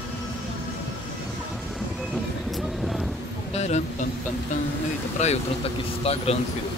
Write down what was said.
Eita, pra aí, o trânsito aqui está grande, filho.